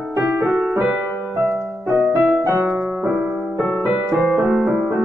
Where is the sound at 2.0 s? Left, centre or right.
Centre.